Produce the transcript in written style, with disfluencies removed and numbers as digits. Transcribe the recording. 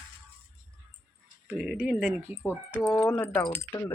പേടിയുണ്ട് എനിക്ക്, കൊത്തുവോന്ന് ഡൗട്ടുണ്ട്.